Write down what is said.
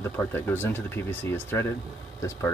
The part that goes into the PVC is threaded. This part